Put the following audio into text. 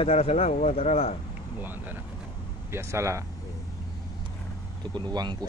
Tara senang, uang tara lah. Uang tara. Biasalah. Itu pun uang.